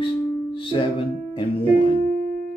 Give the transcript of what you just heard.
7, and 1.